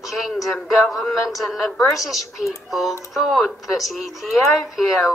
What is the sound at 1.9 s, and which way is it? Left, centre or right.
Speech, centre.